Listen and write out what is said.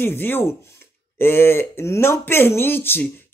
Civil não permite.